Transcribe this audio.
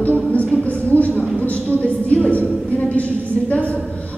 О том, насколько сложно вот что-то сделать, ты напишешь диссертацию,